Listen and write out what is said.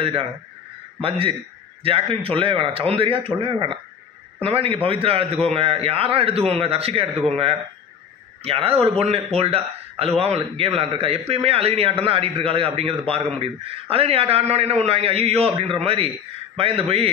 எழுதிட்டாங்க. மஞ்சரி, Jacqueline சொல்லவே வேணாம், சௌந்தர்யா சொல்லவே வேணாம். அந்த மாதிரி நீங்கள் பவித்ரா எடுத்துக்கோங்க, யாராக எடுத்துக்கோங்க, தர்ஷிகா எடுத்துக்கோங்க, யாராவது ஒரு பொண்ணு போல்டாக அழுவாமல் கேம் விளாண்டுருக்கா. எப்பயுமே அழுகினி ஆட்டம் தான் ஆடிட்டு இருக்காளுங்க அப்படிங்கிறது பார்க்க முடியுது. அழுகினி ஆட்டம் ஆடினோன்னு என்ன பண்ணுவாங்க, ஐயோ அப்படின்ற மாதிரி பயந்து போய்.